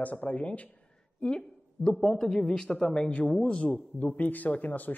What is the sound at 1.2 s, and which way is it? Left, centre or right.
Speech, left.